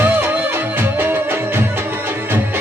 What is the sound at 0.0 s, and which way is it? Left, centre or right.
Music, right.